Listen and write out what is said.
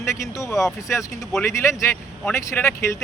কিন্তু অফিসিয়ালস কিন্তু বলে দিলেন যে অনেক ছেলেরা খেলতে।